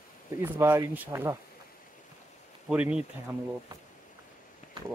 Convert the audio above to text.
तो इस बार इंशाल्लाह पुरउम्मीद है हम लोग। तो।